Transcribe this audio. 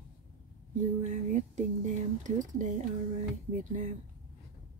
You are getting them Tuesday, alright, Việt Nam.